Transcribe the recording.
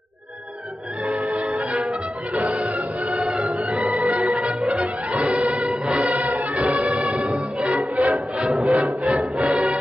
(no speech)